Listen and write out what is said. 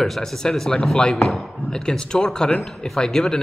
As I said, it's like a flywheel. It can store current. If I give it an